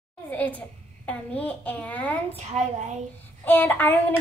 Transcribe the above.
It's Emmy and Kylie, and I am going to